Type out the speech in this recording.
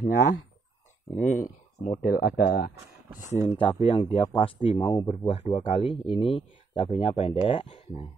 Ini model ada sistem cabai yang dia pasti mau berbuah dua kali. Ini cabainya pendek. Nah,